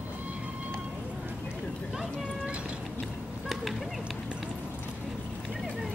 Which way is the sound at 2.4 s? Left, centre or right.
Right.